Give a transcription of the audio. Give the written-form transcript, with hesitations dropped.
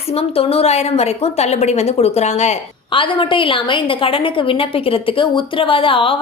Maximum 90,000 வரைக்கும் தள்ளுபடி வந்து கொடுக்குறாங்க. அது மட்டும் இல்லாம இந்த கடனுக்கு விண்ணப்பிக்கிறதுக்கு உத்தரவாத.